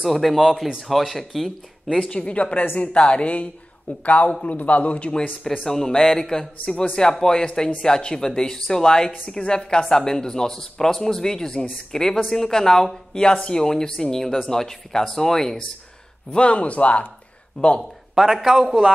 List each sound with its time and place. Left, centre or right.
0.1 s speech: centre
2.0 s a man's voice: left
5.6 s speech: centre
16.3 s a man's voice: left
17.6 s speech: left
18.1 s a man's voice: centre